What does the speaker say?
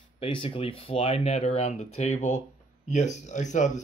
Basically fly net around the table. Yes, I saw this.